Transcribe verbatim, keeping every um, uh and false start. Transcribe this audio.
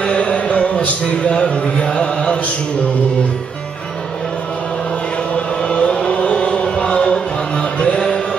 Στην καρδιά σου. Όπα, όπα να μπαίνω.